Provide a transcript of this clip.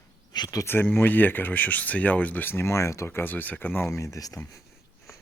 Що то це моє, коротше, що це я ось доснімаю, то, оказується, канал мій десь там.